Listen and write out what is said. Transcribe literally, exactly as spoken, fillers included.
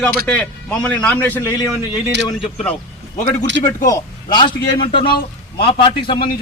కాబట్టి మమ్మల్ని నామినేషన్ వేయలేమని వేయలేమని చెప్తున్నావు. ఒకటి గుర్తుపెట్టుకో, లాస్ట్కి ఏమంటున్నావు? మా పార్టీకి సంబంధించి.